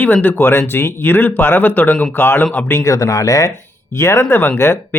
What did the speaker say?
வந்து குறைஞ்சி இருள் பரவ தொடங்கும் காலம் அப்படிங்கிறதுனால இறந்தவங்க.